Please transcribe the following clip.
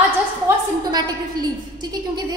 Just for symptomatic relief, ठीक है, क्योंकि।